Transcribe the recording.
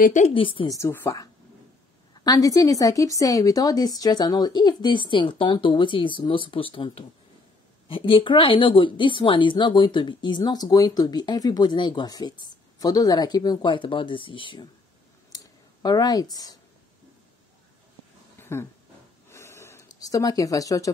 They take these things too far. And the thing is, I keep saying, with all this threat and all, if this thing turn to what is not supposed to turn to, the cry no go, this one is not going to be, everybody now go affect. For those that are keeping quiet about this issue. All right. Stomach infrastructure.